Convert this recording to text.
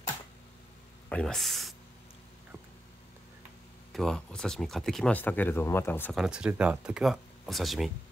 あります。今日はお刺身買ってきましたけれども、またお魚釣れた時はお刺身。